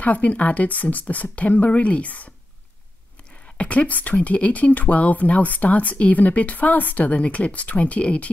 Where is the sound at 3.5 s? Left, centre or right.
Left.